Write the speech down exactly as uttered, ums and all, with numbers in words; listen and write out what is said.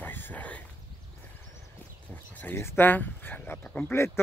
Paisaje. Entonces, pues ahí está, Jalapa completo.